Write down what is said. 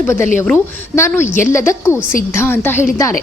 ಸಂದರ್ಭದಲ್ಲಿ ಅವರು ನಾನು ಎಲ್ಲದಕ್ಕೂ ಸಿದ್ಧ ಅಂತ ಹೇಳಿದ್ದಾರೆ.